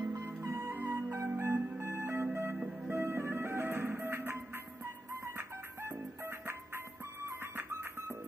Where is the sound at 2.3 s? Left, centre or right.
Right.